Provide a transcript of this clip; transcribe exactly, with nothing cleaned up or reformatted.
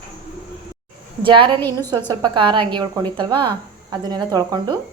ಜಾರಲ್ಲಿ ಇನ್ನೂ ಸ್ವಲ್ಪ ಸ್ವಲ್ಪ ಖಾರ ಹಂಗೆ ಉಳ್ಕೊಂಡಿತ್ತಲ್ವ, ಅದನ್ನೆಲ್ಲ ತೊಳ್ಕೊಂಡು.